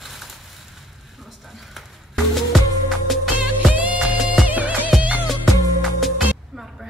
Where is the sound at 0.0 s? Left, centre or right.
Centre.